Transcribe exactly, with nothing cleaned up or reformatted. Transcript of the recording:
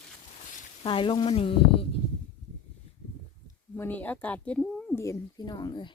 สายลงมานี้ มื้อนี้อากาศเย็นเย็นพี่น้องเอ้ย